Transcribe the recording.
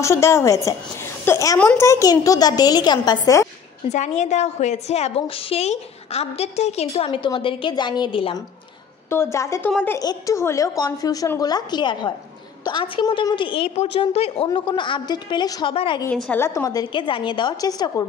দেওয়া হয়েছে। তো এমনটাই কিন্তু the daily ক্যাম্পাসে জানিয়ে দেওয়া হয়েছে এবং সেই আপডেটটাই কিন্তু আমি তোমাদেরকে জানিয়ে দিলাম, তো যাতে তোমাদের একটু হলেও কনফিউশনগুলো ক্লিয়ার হয়। তো আজকে মোটামুটি এই পর্যন্তই। অন্য কোনো আপডেট পেলে সবার আগে ইনশাল্লাহ তোমাদেরকে জানিয়ে দেওয়ার চেষ্টা করব।